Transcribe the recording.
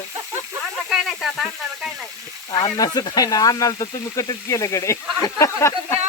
अण्णा काय नाही आता, अण्णाला काय नाही. अन्नाचं काय ना, अन्नाला तर तुम्ही कटच केलं कडे.